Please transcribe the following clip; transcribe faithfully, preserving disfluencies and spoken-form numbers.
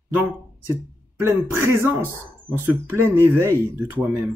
dans cette pleine présence, dans ce plein éveil de toi-même.